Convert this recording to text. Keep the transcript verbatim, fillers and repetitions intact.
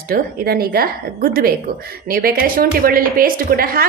ಇದನ್ನೀಗ ಗುದ್ದಬೇಕು. ನೀವು ಬೇಕಾದ್ರೆ ಶುಂಠಿ ಬೆಳ್ಳುಳ್ಳಿ ಪೇಸ್ಟ್ ಕೂಡ.